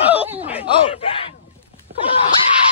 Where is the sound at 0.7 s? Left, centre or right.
Left.